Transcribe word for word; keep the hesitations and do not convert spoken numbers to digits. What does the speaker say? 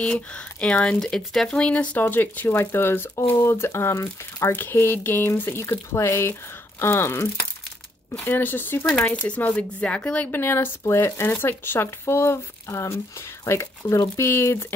And it's definitely nostalgic to like those old um, arcade games that you could play. Um, and it's just super nice. It smells exactly like Banana Split, and it's like chucked full of um, like little beads.